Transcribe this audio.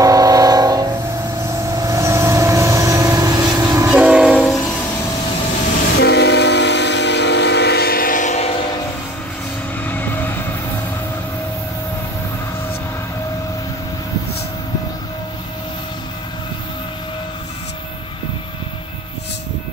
(no speech)